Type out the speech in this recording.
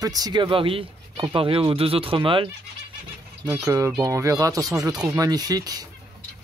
Petit gabarit comparé aux deux autres mâles. Donc bon, on verra, de toute façon je le trouve magnifique.